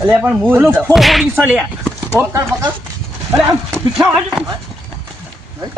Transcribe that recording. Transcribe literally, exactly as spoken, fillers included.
એટલે પણ હું ઓલો ફોડી છે લે. પકડ પકડ. અરે આમ ભીખા.